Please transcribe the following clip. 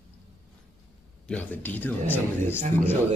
Yeah, the detail on some of these things.